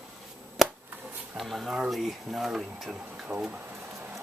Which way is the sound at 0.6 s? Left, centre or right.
Centre.